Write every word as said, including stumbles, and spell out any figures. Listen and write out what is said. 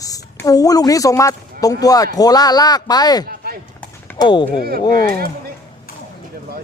โอ้ยลูกนี้ส่งมาตรงตัวโคล่าลากไป โอ้โห